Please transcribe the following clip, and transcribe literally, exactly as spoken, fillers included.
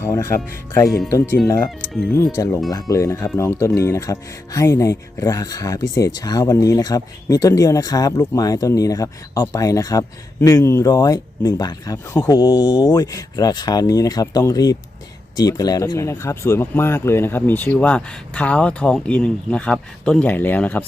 เขานะครับ ใครเห็นต้นจินแล้วอืมจะหลงรักเลยนะครับ น้องต้นนี้นะครับ ให้ในราคาพิเศษเช้าวันนี้นะครับ มีต้นเดียวนะครับ ลูกไม้ต้นนี้นะครับ เอาไปนะครับ หนึ่งร้อยหนึ่ง บาทครับ โอ้โห ราคานี้นะครับต้องรีบ จีบกันแล้วนะครับนะครับ สวยมากๆเลยนะครับ มีชื่อว่าเท้าทองอินนะครับ ต้นใหญ่แล้วนะครับ